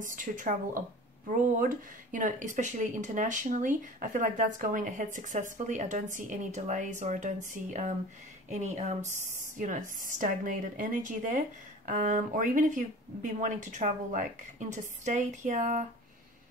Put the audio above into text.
To travel abroad, you know, especially internationally, I feel like that's going ahead successfully. I don't see any delays, or I don't see any, you know, stagnated energy there. Or even if you've been wanting to travel like interstate here,